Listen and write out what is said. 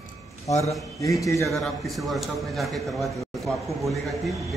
और यही चीज़ अगर आप किसी वर्कशॉप में जाके करवाते हो तो आपको बोलेगा कि।